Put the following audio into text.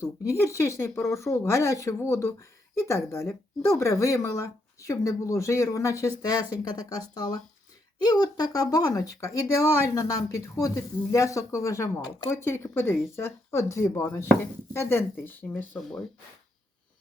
Гірчичний порошок, гарячу воду і так далі. Добре вимила, щоб не було жиру, вона чистесенька така стала. І от така баночка ідеально нам підходить для соковижималки. От тільки подивіться, от дві баночки, ідентичні між собою.